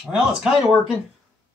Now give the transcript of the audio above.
Well, it's kind of working.